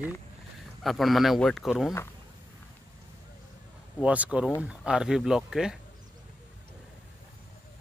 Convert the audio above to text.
ଆପଣମାନେ ୱେଟ୍ କରୁନ୍, ୱାଚ୍ କରୁନ୍ RV ବ୍ଲଗ୍‌କେ।